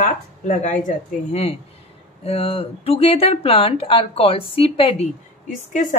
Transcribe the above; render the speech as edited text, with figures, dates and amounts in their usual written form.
साथ लगाए जाते हैं। Together plant are called sea paddy. इसके साथ।